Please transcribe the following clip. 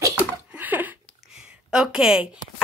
Okay.